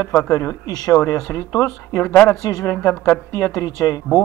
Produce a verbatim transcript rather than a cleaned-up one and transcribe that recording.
Pietvakarių į šiaurės rytus ir dar atsižvelgiant, kad pietryčiai buvo.